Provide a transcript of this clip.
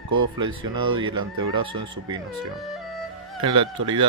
Codo flexionado y el antebrazo en supinación. En la actualidad.